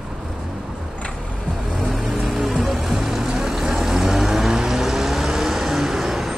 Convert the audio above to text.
(no speech)